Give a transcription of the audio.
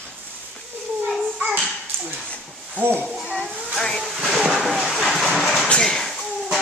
All right.